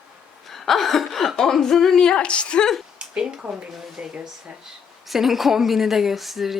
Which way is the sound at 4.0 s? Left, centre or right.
Right.